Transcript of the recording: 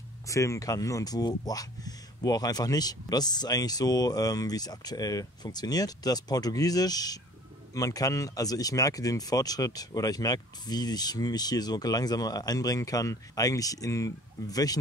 filmen kann und wo auch einfach nicht. Das ist eigentlich so, wie es aktuell funktioniert. Das Portugiesisch, man kann, also ich merke den Fortschritt oder ich merke, wie ich mich hier so langsam einbringen kann, eigentlich in